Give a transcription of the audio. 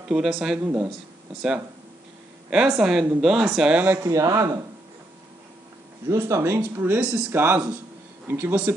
Captura essa redundância, tá certo? Essa redundância, ela é criada justamente por esses casos em que você